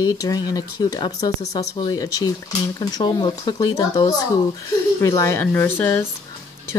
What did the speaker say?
During an acute episode successfully achieve pain control more quickly than those who rely on nurses to.